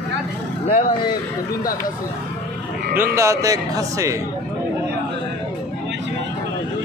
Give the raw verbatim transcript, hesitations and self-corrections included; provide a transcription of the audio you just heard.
ले डुंदा खसे। डुंदा ते खसे।